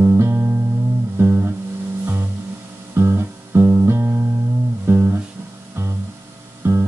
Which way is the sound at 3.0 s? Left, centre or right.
Right.